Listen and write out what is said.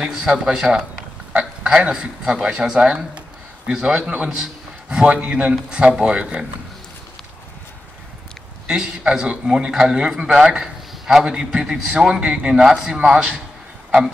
Kriegsverbrecher keine Verbrecher seien. Wir sollten uns vor ihnen verbeugen. Ich, also Monika Löwenberg, habe die Petition gegen den Nazimarsch am